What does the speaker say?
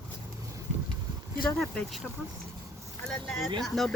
You don't have vegetables? No.